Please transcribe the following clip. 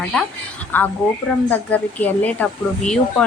ఆ గోపురం దగ్గరికి వెళ్ళేటప్పుడు వ్యూ.